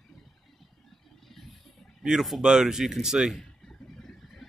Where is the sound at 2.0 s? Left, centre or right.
Centre.